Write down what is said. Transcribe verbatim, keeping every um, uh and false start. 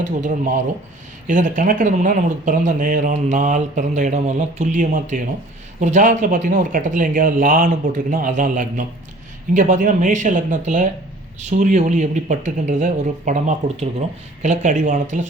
ஒரு தடவை மாறும். இதை கணக்கிடணும்னா நம்மளுக்கு பிறந்த நேரம், நாள், பிறந்த இடம் எல்லாம் துல்லியமாக தேணும். ஒரு ஜாதகத்தில் பார்த்தீங்கன்னா ஒரு கட்டத்தில் எங்கேயாவது லான்னு போட்டிருக்குன்னா அதுதான் லக்னம். இங்கே பார்த்தீங்கன்னா மேஷ லக்னத்தில் சூரிய ஒளி எப்படி பட்டிருக்குன்றதை ஒரு படமாக கொடுத்துருக்குறோம். கிழக்கு அடிவானத்தில்.